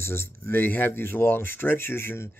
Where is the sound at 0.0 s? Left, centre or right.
Left.